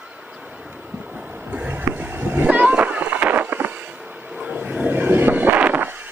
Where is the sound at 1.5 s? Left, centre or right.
Right.